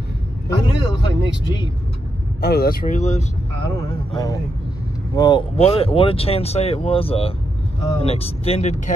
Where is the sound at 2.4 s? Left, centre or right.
Left.